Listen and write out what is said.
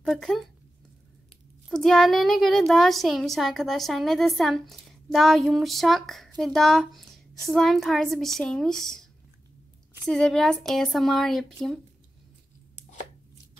Bakın. Bu diğerlerine göre daha şeymiş arkadaşlar. Ne desem, daha yumuşak ve daha slime tarzı bir şeymiş. Size biraz ASMR yapayım.